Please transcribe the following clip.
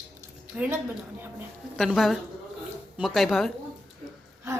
ભેળ નથી બનાવવાની આપણે. તને ભાવે મકાઈ? ભાવે? હા.